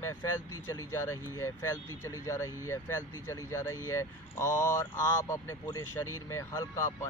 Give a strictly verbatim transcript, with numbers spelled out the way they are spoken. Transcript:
में फैलती चली जा रही है, फैलती चली जा रही है, फैलती चली जा रही है और आप अपने पूरे शरीर में हल्कापन।